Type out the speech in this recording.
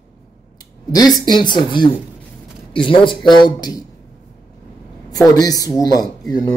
This interview is not healthy for this woman.